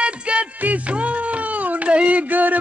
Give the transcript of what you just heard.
कहती सूं, नहीं गर्व।